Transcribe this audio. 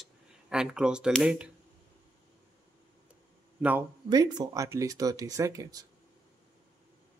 And close the lid. Now wait for at least 30 seconds.